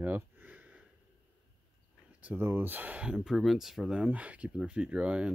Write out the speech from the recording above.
Have to those improvements for them, keeping their feet dry.